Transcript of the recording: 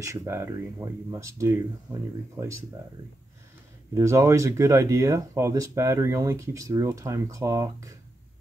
Your battery and what you must do when you replace the battery. It is always a good idea, while this battery only keeps the real-time clock.